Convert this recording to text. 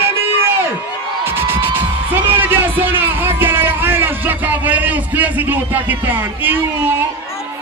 Somebody get son a hot girl your eyelash jack off and you use crazy glue tack it on. Ew.